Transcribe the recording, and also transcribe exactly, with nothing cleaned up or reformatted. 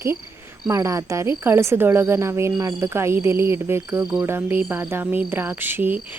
ಮಾಡಾತ್ತಾರಿ. ಕಳಸದೊಳಗೆ ನಾವೇನು ಮಾಡ್ಬೇಕು, ಐದು ಎಲೆ ಇಡಬೇಕು. ಗೋಡಂಬಿ, ಬಾದಾಮಿ, ದ್ರಾಕ್ಷಿ.